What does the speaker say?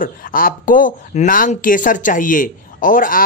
आपको नाग केसर चाहिए और।